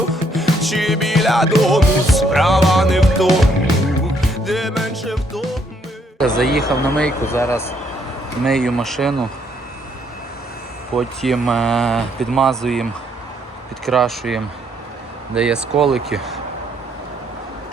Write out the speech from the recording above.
Чи біля дому, справа не в тому, де менше втоми. Заїхав на мийку, зараз мию машину, потім підмазуємо, підкрашуємо, де є сколики.